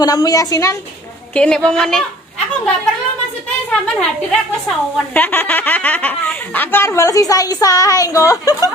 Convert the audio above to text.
Nggonamu yasinan gek nek pomone. Aku nggak perlu, maksudnya sampean hadir aku wis sowan. Aku arep bales isa-isa engko.